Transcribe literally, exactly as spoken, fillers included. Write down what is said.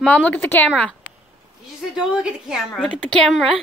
Mom, look at the camera. You just said don't look at the camera. Look at the camera.